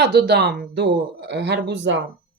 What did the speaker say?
Я додам до гарбуза.